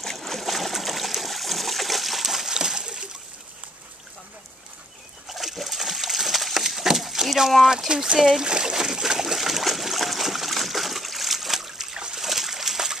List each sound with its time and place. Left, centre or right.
0.0 s trickle: centre
5.3 s splash: centre
7.9 s speech: right
8.2 s speech: centre
8.5 s boat: right
8.8 s a sound: centre
12.3 s slosh: centre